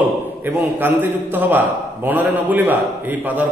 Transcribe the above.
ଏବଂ କାନ୍ତିଯୁକ୍ତ ହେବା, ବଣରେ ନ ବୁଲିବା, ଏହି ପାଦର।